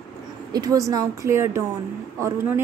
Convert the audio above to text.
It was now clear dawn. और उन्होंने